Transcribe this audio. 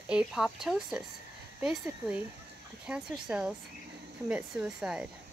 Apoptosis. Basically, the cancer cells commit suicide.